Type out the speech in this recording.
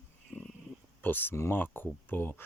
По смаку, по.